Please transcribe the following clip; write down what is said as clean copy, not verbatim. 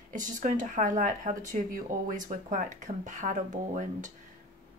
It's just going to highlight how the two of you always were quite compatible and